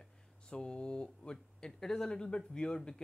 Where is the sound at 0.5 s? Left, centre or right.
Centre.